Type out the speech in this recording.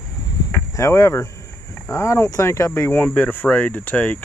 However, I don't think I'd be one bit afraid to take